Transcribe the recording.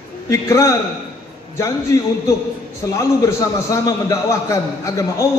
Ikrar, janji untuk selalu bersama-sama mendakwahkan agama Allah.